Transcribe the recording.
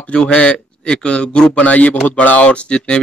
जो है एक ग्रुप बनाइए बहुत बड़ा, और जितने।